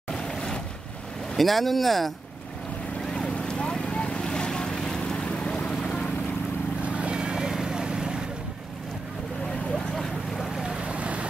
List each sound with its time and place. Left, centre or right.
0.3 s boat: centre
1.3 s speech: centre
3.1 s boat: left
6.8 s vehicle: right
10.3 s boat: centre
10.6 s boat: centre
11.0 s boat: right